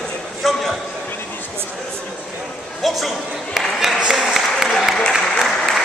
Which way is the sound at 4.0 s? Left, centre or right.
Centre.